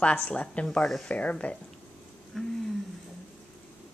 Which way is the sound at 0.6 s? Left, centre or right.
Centre.